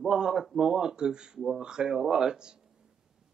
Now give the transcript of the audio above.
ظهرت مواقف وخيارات.